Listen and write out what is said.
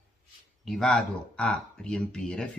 Li vado a riempire.